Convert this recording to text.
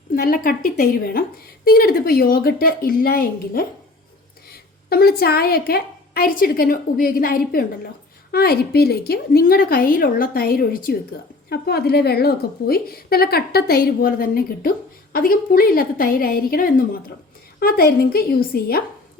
നല്ല കട്ടി തൈര് വേണം. നിങ്ങളുടെ അടുത്തിപ്പോൾ യോഗട്ട് ഇല്ല എങ്കിൽ നമ്മൾ ചായയൊക്കെ അരിച്ചെടുക്കാൻ ഉപയോഗിക്കുന്ന അരിപ്പയുണ്ടല്ലോ, ആ അരിപ്പയിലേക്ക് നിങ്ങളുടെ കയ്യിലുള്ള തൈര് ഒഴിച്ച് വെക്കുക. അപ്പോൾ അതിലെ വെള്ളമൊക്കെ പോയി നല്ല കട്ട തൈര് പോലെ തന്നെ കിട്ടും. അധികം പുളിയില്ലാത്ത തൈരായിരിക്കണം എന്ന് മാത്രം. ആ തൈര് നിങ്ങൾക്ക് യൂസ് ചെയ്യാം.